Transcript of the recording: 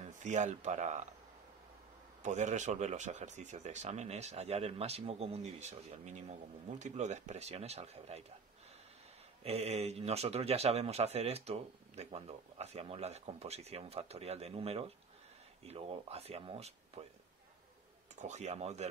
Esencial para poder resolver los ejercicios de examen es hallar el máximo común divisor y el mínimo común múltiplo de expresiones algebraicas. Nosotros ya sabemos hacer esto de cuando hacíamos la descomposición factorial de números y luego hacíamos, pues, cogíamos de